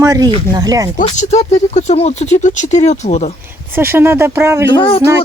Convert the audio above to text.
Рідна, гляньте. Ось четвертий рік у цьому, тут йдуть чотири отвода. Це ще треба правильно Два знати.